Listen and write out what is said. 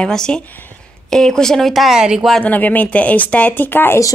Privacy. E queste novità riguardano ovviamente estetica e